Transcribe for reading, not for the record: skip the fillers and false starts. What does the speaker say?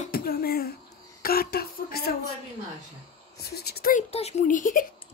Pula mea. Gata, fă că s-au... Vorbim așa. Stai, taci, Muni.